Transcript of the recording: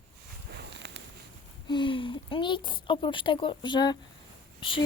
Nic oprócz tego, że.